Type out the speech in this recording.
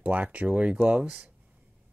Black jewelry gloves.